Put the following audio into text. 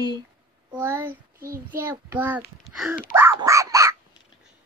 我是这。